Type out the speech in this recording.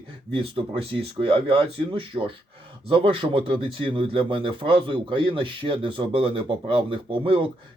відступ російської авіації. Ну що ж, завершимо традиційною для мене фразою: Україна ще не зробила непоправних помилок.